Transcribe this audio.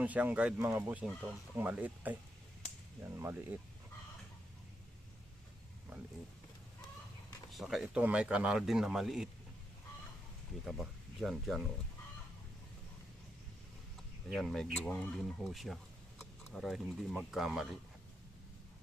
Siyang guide, mga busing to. Pang maliit ay. Yan, maliit. Maliit. Saka ito may kanal din na maliit. Kita ba? Diyan, diyan oh. Ayan, may giwang din ho siya para hindi magkamali.